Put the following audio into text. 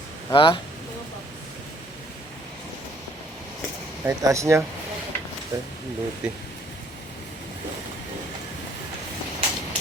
Ha? Ay, taas niya. Eh, luti.